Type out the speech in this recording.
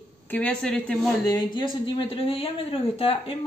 Que voy a hacer este molde de 22 centímetros de diámetro que está en